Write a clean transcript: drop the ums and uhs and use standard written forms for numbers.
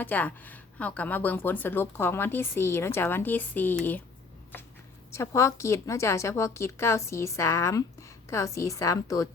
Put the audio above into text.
จ้ะเฮากลับมาเบิ่งผลสรุปของวันที่4เนาะจ้ะวันที่4เฉพาะกิจเนาะจ้ะเฉพาะกิจ943 943ตัว